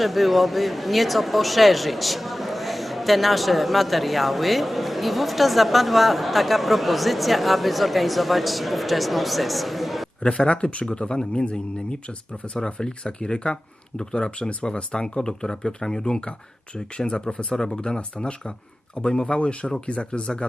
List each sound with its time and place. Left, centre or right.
0.0 s speech: centre
10.2 s speech: left
12.5 s speech: left